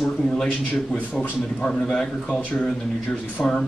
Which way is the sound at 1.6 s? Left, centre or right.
Centre.